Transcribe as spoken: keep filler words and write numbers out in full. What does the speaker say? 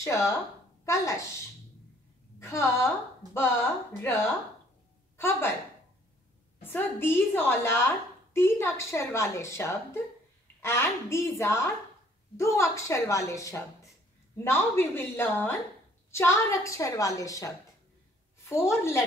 श कलश, ख ब र खबर। So these all are तीन अक्षर वाले शब्द and these are दो अक्षर वाले शब्द। Now we will learn चार अक्षर वाले शब्द। Four.